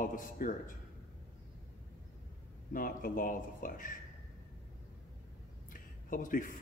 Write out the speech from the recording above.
Of the Spirit, not the law of the flesh. Help us be